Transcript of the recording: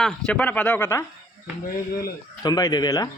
చెప్పనా పదవ కథ? 95,000. 95,000.